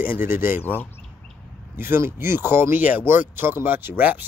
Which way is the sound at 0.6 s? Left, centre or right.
Left.